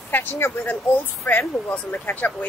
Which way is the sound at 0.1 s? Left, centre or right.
Left.